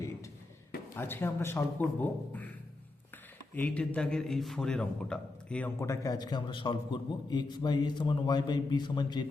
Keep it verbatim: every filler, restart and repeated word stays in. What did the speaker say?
Eight. আজকে আমরা solve করব এইটের দাগের এই ফোরের অঙ্কটা। এই অঙ্কটাকে আজকে আমরা সলভ করব। এক্স বাই এ সমান Y by B সমান জেড।